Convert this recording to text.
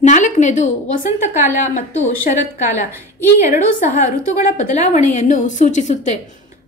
ನಾಲ್ಕನೇದು ವಸಂತಕಾಲ ಮತ್ತು ಶರತ್ಕಾಲ. ಈ ಎರಡೂ ಸಹ ಋತುಗಳ ಬದಲಾವಣೆಯನ್ನು ಸೂಚಿಸುತ್ತೆ.